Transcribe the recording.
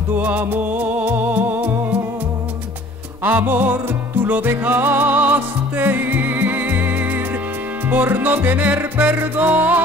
Amor, amor, tú lo dejaste ir por no tener perdón.